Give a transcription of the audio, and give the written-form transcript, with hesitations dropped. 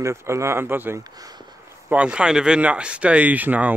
Of alert and buzzing. But I'm kind of in that stage now.